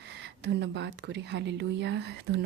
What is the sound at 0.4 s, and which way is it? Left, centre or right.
Speech, right.